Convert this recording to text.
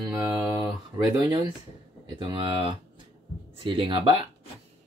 Red onions. Itong siling haba.